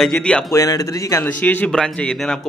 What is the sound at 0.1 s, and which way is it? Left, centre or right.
Speech, left.